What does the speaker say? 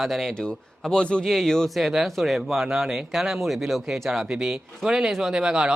သန်းနဲ့အတူအပေါ်စုကြီးယူ10သန်းဆိုတဲ့ပမာဏနဲ့ကမ်းလှမ်းမှုတွေပြုလုပ်ခဲ့ကြတာဖြစ်ပြီး Sporting Lisbon အသင်းဘက်ကတော့